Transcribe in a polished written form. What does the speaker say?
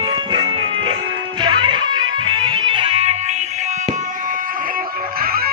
(no speech)